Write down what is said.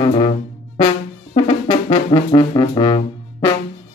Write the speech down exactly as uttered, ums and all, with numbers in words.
(no speech)